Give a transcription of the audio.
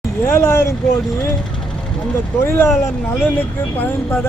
7000 கோடி அந்த தொழிலாளர் நலனுக்கு பயன்பட.